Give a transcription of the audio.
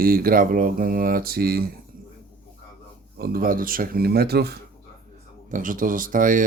I gravel o granulacji od 2 do 3 mm. Także to zostaje.